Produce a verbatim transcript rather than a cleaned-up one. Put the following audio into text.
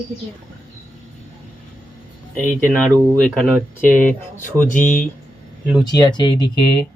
এই যে নাড়ু, এখানে হচ্ছে সুজি লুচি আছে এইদিকে।